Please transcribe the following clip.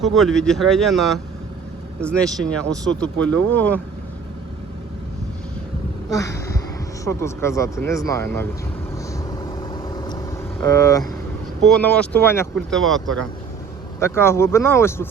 Роль відіграє на знищення осоту польового. Що тут сказати, не знаю навіть. По налаштуваннях культиватора. Така глибина ось тут.